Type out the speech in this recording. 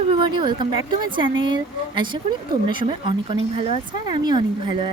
Everybody, welcome back to my channel. আশা করি তোমরা সবাই অনেক অনেক ভালো আছো আর আমি অনেক ভালো।